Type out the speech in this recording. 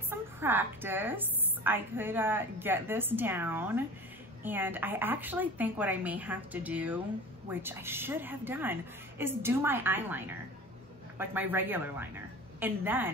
Some practice, I could get this down. And I actually think what I may have to do, which I should have done, is do my eyeliner, like my regular liner, and then